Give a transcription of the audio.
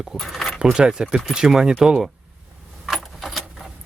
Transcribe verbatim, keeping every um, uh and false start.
Получається, підключив магнітолу.